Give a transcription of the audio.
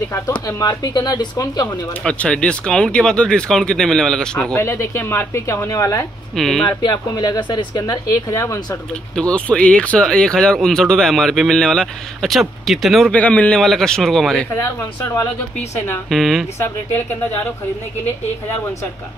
दिखाता हूँ MRP के अंदर डिस्काउंट क्या होने वाला है। अच्छा, डिस्काउंट के बाद तो डिस्काउंट कितने मिलने वाला कस्टमर को? पहले देखिए MRP क्या होने वाला है। MRP आपको मिलेगा सर इसके अंदर 1059 रुपए। देखो दोस्तों 1059 रुपये MRP मिलने वाला। अच्छा, कितने रुपए का मिलने वाला कस्टमर को हमारे? 1059 वाला जो पीस है ना, जिसे आप रिटेल के अंदर जा रहे हो खरीदने के लिए 1059 का।